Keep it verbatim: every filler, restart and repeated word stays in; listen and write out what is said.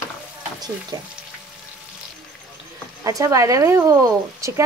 ठीक है। अच्छा, by the way वो चिकन।